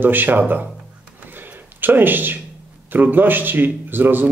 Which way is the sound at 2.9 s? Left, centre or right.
Right.